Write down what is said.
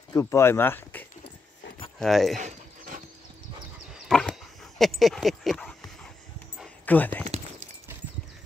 Good boy, Mac. Right. Go on then.